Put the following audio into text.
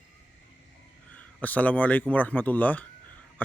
আসসালামু আলাইকুম রহমতুল্লাহ।